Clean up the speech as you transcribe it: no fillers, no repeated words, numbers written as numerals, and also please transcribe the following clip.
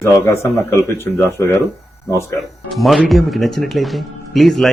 అవకాశం నాకు కల్పించింది జాషువా గారు. నమస్కారం. మా వీడియో మీకు నచ్చినట్లయితే ప్లీజ్ లైక్.